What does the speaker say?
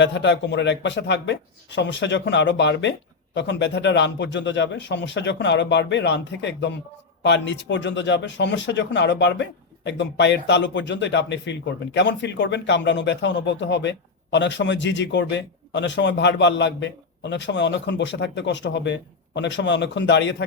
ব্যথাটা কোমরের এক পাশে থাকবে। সমস্যা যখন আরো বাড়বে তখন ব্যথাটা রান পর্যন্ত যাবে। সমস্যা যখন আরো বাড়বে রান থেকে একদম পায়ের নিচ পর্যন্ত যাবে। সমস্যা যখন আরো বাড়বে একদম পায়ের তালু পর্যন্ত এটা আপনি ফিল করবেন। কেমন ফিল করবেন? কামড়ানো ব্যথা অনুভূত হবে, অনেক সময় ঝিঝি করবে, অনেক সময় ভার ভার লাগবে, অনেক সময় অনেকক্ষণ বসে থাকতে কষ্ট হবে, অনেক সময় অনেকক্ষণ দাঁড়িয়ে থাকতে।